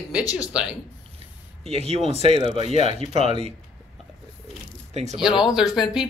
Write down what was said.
Mitch's thing. Yeah, he won't say that, but yeah, he probably thinks about it. You know, there's been people.